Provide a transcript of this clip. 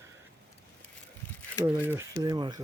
Şöyle göstereyim arkadaşlar.